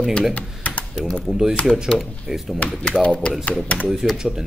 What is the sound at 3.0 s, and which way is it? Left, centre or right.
Speech, left.